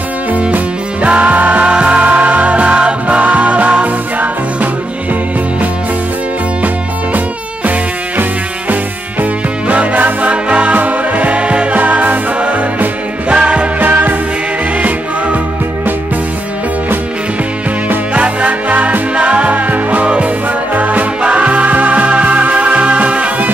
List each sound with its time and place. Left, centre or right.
0.3 s music: right
9.2 s music: right
13.7 s music: right
18.1 s music: right